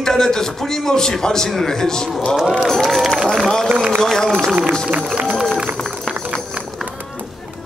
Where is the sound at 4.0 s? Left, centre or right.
Centre.